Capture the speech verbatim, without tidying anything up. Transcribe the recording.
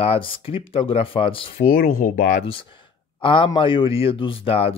Dados criptografados foram roubados. A maioria dos dados